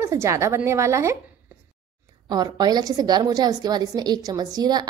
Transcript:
सा ज़्यादा बनने वाला है। और ऑयल अच्छे से गर्म हो जाए उसके बाद इसमें 1 चम्मच जीरा,